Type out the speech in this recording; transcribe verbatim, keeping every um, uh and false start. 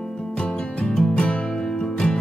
(no speech)